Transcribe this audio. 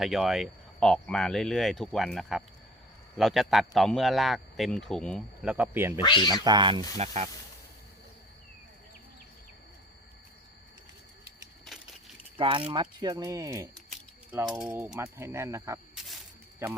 ยอยออกมาเรื่อยๆ ทุกวันนะครับ เราจะตัดต่อเมื่อรากเต็มถุงแล้วก็เปลี่ยนเป็นสีน้ำตาลนะครับ การมัดเชือกนี่ เรามัดให้แน่นนะครับ จะ